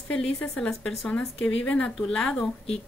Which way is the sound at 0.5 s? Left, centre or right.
Centre.